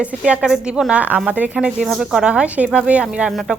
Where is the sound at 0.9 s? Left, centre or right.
Right.